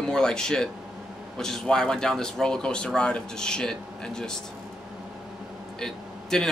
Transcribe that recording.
More like shit, which is why I went down this roller coaster ride of just shit and just it didn't.